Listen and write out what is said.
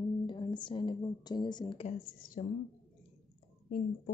And understand about changes in caste system. In